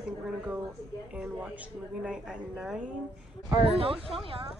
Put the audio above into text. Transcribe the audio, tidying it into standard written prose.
I think we're gonna go and watch the movie night at 9. Don't show me.